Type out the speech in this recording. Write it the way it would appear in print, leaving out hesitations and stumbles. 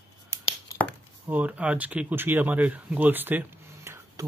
और आज के कुछ ही हमारे गोल्स थे। तो।